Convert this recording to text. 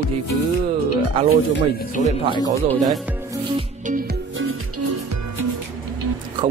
Thì cứ alo cho mình, số điện thoại có rồi đấy.